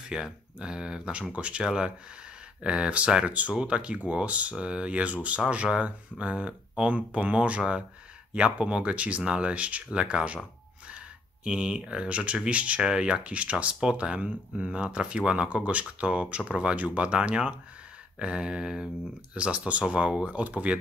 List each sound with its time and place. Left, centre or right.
0.1 s speech: centre
11.4 s speech: centre
13.2 s speech: right